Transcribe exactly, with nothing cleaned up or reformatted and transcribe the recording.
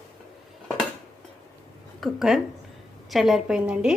Cooker చల్లారిపోయిందండి.